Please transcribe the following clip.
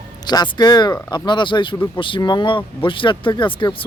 আচ্ছা, আজকে আপনারা সেই শুধু পশ্চিমবঙ্গ বসিরহাট থেকে আজকে।